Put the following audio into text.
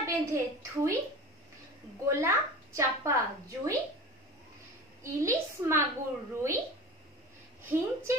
বেঁধে থুই, গোলাপ চাপা জুই, ইলিশ মাগুর রুই, হিঞ্চে।